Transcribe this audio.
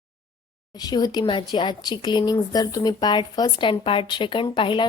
अशी होती माझी आजची क्लिनिंग. जर तुम्ही part first and part second पाहिला.